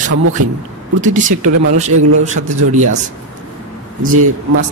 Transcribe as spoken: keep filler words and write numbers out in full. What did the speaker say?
সম্মুখীন। প্রতিটি সেক্টরে মানুষ এগুলোর সাথে জড়িয়ে আছে যে মাছ।